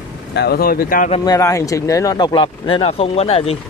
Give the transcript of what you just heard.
Để thôi, vì camera hành trình đấy nó độc lập nên là không vấn đề gì.